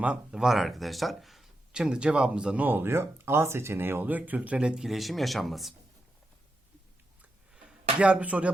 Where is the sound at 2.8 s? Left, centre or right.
Right.